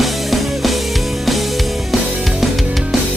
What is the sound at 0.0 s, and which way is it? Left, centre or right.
Music, centre.